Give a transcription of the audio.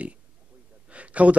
Kao da.